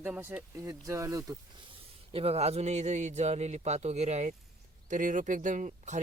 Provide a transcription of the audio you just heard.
एकदम असं हे जळालं होतं. हे बघा, अजूनही इथं ही जळालेली पात वगैरे आहेत. तर हे रोप एकदम खाली.